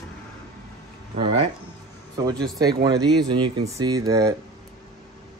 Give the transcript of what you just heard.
All right, so we'll just take one of these and you can see that.